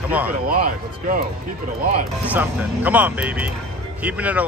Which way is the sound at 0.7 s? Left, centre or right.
Right.